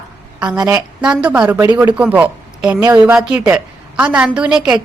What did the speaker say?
അങ്ങനെ നന്ദു മറുപടി കൊടുക്കുമ്പോ എന്നെ ഒഴിവാക്കിയിട്ട് ആ നന്ദുവിനെ.